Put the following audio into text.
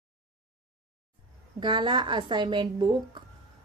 Gala assignment book.